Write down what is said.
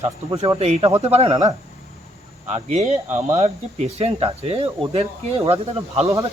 স্বাস্থ্য পরিষেবা তো এইটা হতে পারে না, না আগে আমার যে পেশেন্ট আছে ওদেরকে ওরা যাতে একটা ভালোভাবে।